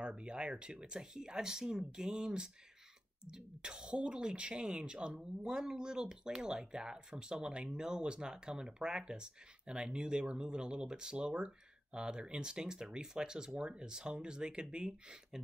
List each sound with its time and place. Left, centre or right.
0.0 s speech: centre